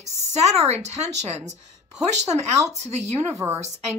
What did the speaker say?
Set our intentions, push them out to the universe, and